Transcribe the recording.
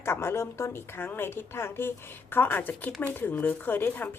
กลับมาเริ่มต้นอีกครั้งในทิศทางที่เขาอาจจะคิดไม่ถึงหรือเคยได้ทำ